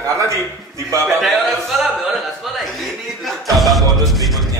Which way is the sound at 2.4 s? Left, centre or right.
Centre.